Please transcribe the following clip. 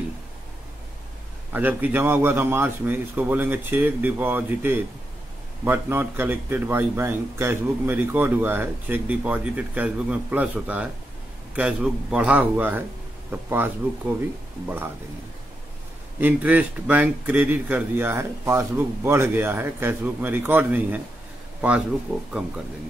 और जबकि जमा हुआ था मार्च में, इसको बोलेंगे cheque deposited but not collected by bank। Cashbook में रिकॉर्ड हुआ है, cheque deposited cashbook में प्लस होता है, कैशबुक बढ़ा हुआ है तो पासबुक को भी बढ़ा देंगे। Interest bank credit कर दिया है, पासबुक बढ़ गया है, कैशबुक में रिकॉर्ड नहीं है, पासबुक को कम कर देंगे।